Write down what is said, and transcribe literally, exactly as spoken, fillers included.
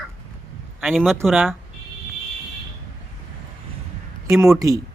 आणि मथुरा ही मोठी.